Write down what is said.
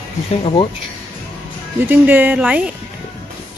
You think a watch? You think they like?